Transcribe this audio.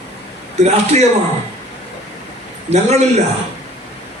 ഇത് രാഷ്ട്രീയമാണ്, ഞങ്ങളില്ല.